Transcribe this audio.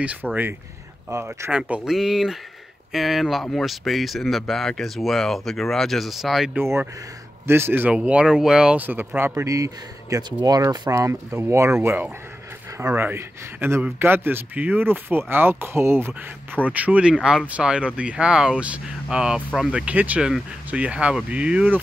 For a trampoline and a lot more space in the back as well. The garage has a side door. This is a water well, so the property gets water from the water well. All right, and then we've got this beautiful alcove protruding outside of the house from the kitchen. So you have a beautiful